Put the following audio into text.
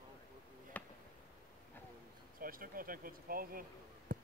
Zwei Stück noch, dann kurze Pause.